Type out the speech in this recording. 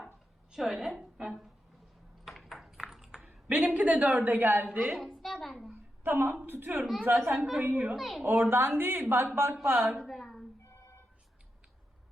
Şöyle. Heh. Benimki de 4'e geldi. Sıra bende. Tamam, tutuyorum. Zaten kayıyor. Buradayım. Oradan değil. Bak bak bak. Buradan.